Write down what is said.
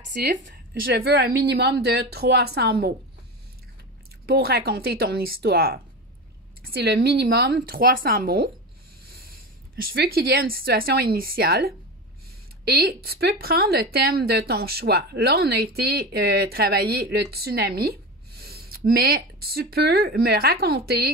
Je veux un minimum de 300 mots pour raconter ton histoire. C'est le minimum 300 mots. Je veux qu'il y ait une situation initiale. Et tu peux prendre le thème de ton choix. Là, on a été travailler le tsunami, mais tu peux me raconter.